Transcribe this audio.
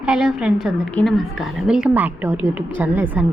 Hello friends, అందరికీ నమస్కారం. Welcome back to our YouTube channel SN.